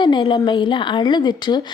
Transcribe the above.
நிலைமையில் அழுதுட்டு.